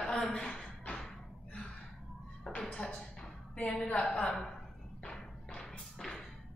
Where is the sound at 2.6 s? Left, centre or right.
Centre.